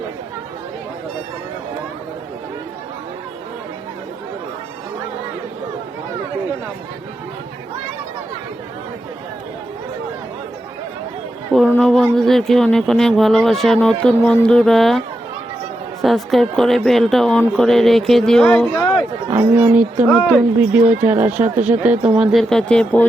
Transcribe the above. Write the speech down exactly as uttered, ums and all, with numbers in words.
পুরনো বন্ধুদেরকে অনেক অনেক ভালোবাসা। নতুন বন্ধুরা সাবস্ক্রাইব করে বেলটা অন করে রেখে দিও, আমিও নিত্য নতুন ভিডিও ছাড়ার সাথে সাথে তোমাদের কাছে।